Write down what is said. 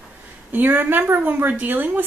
And you remember when we're dealing with